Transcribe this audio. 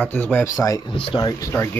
This website and start getting.